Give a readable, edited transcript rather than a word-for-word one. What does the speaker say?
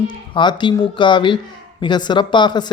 அதிமுகவில் மிக சிறப்பாக.